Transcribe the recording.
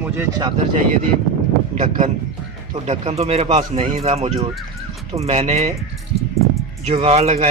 मुझे चादर चाहिए थी ढक्कन, तो ढक्कन तो मेरे पास नहीं था मौजूद, तो मैंने जुगाड़ लगाया।